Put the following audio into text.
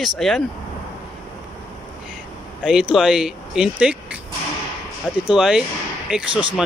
Ayan. Ay ito ay intake at ito ay exhaust.